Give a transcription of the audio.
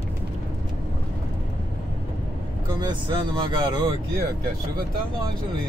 Começando uma garoa aqui, ó, que a chuva tá longe ali.